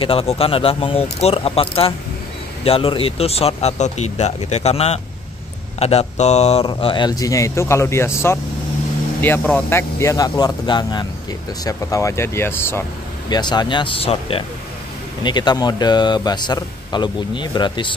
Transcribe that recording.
Kita lakukan adalah mengukur apakah jalur itu short atau tidak gitu ya, karena adaptor LG-nya itu kalau dia short, dia protect, dia nggak keluar tegangan gitu. Siapa tahu aja dia short, biasanya short ya. Ini kita mode buzzer, kalau bunyi berarti.